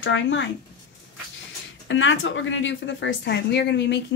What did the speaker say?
Drawing mine. And that's what we're going to do for the first time. We are going to be making